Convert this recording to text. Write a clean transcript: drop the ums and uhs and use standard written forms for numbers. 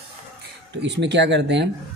तो इसमें क्या करते हैं?